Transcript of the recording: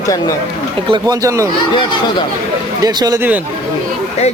1,55,000। 1,55,000। 150 দাম। 150 হলে দিবেন? এই।